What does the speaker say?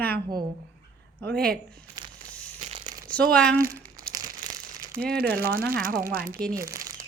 โห เผ็ด สว่าง นี่เดือดร้อนต้องหาของหวานกินอีก